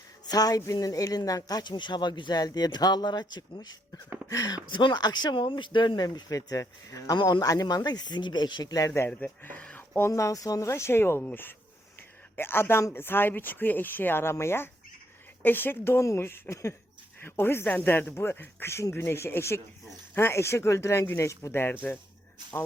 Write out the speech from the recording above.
Sahibinin elinden kaçmış hava güzel diye dağlara çıkmış. Sonra akşam olmuş, dönmemiş Fethi. Ama onun annem da sizin gibi eşekler derdi. Ondan sonra şey olmuş. Adam sahibi çıkıyor eşeği aramaya. Eşek donmuş. O yüzden derdi bu kışın güneşi eşek, ha eşek öldüren güneş bu derdi.